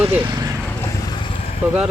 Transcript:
मध्ये पगार.